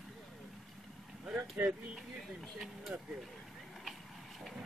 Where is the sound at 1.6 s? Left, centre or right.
Right.